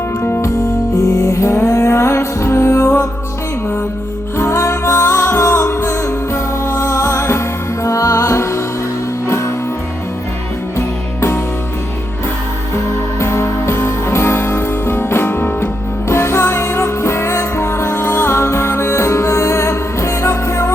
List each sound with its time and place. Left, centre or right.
0.2 s music: left
1.0 s music: left
4.4 s music: left
7.9 s music: left
10.8 s music: left
13.1 s music: left